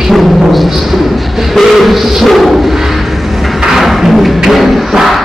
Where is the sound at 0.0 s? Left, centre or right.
Centre.